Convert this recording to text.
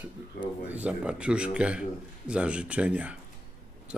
Za paczuszkę, za życzenia.